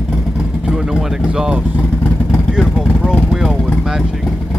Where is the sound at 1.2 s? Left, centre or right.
Centre.